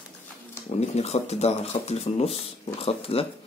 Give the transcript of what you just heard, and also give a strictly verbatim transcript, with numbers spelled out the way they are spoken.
ونتني الخط ده على الخط اللي في النص والخط ده.